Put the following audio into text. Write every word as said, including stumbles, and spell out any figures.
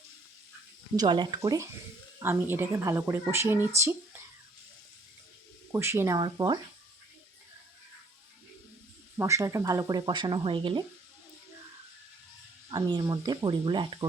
জল অ্যাড করে আমি এটাকে ভালো করে কষিয়ে নিচ্ছি। কষিয়ে নেওয়ার পর মশলাটা ভালো করে কষানো হয়ে গেলে আমি এর মধ্যে বড়িগুলো অ্যাড করব।